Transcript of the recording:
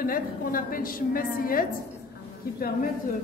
Fenêtres qu'on appelle شماسيات qui permettent.